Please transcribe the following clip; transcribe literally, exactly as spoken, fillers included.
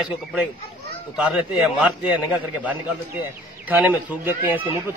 इसको कपड़े उतार लेते हैं, मारते हैं, नंगा करके बाहर निकाल देते हैं, खाने में थूक देते हैं, इसके मुंह पे।